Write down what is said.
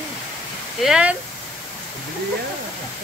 Et elle ?